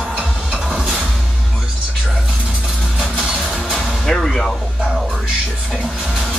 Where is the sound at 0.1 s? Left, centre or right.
Centre.